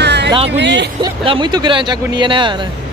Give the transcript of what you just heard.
Dá uma agonia. Dá muito grande a agonia, né, Ana?